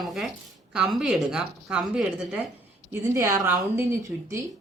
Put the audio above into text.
നമുക്ക് കമ്പി എടുക്കാം. കമ്പി എടുത്തിട്ട് ഇതിന്റെ ആ റൗണ്ടിന് ചുറ്റി.